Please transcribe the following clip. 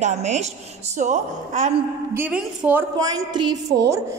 Damaged. So I am giving 4.34.